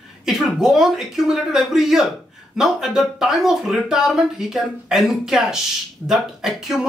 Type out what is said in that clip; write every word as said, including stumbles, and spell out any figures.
It will go on accumulated every year. Now at the time of retirement, he can encash that accumulated.